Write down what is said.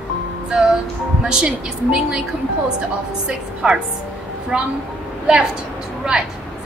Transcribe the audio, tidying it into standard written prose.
The machine is mainly composed of 6 parts. From left to right,